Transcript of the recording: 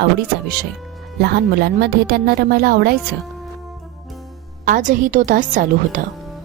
आवडीचा विषय. लहान मुलांमध्ये त्यांना रमायला आवडायचं. आजही तो तास चालू होता.